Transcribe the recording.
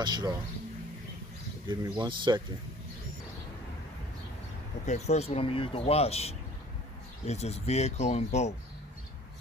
Wash it off. So give me 1 second. Okay, first what I'm gonna use to wash is this vehicle and boat.